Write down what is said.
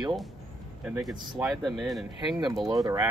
And they could slide them in and hang them below the rack.